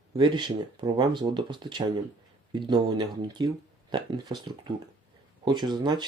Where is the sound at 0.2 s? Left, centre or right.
Centre.